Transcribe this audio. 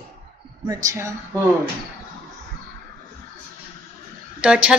अच्छा। तो अच्छा।